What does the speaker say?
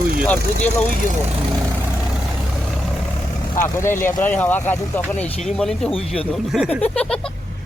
અડધું એટલે ઉઈ ગયો. આખો દાડો લેબરાની હવા ખાધી તો કને એસી ની મળી તો ઉઈ ગયો તો.